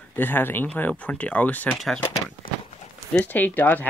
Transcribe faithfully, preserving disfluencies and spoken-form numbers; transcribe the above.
This has Ink printed August seventh, two thousand one. This tape does have.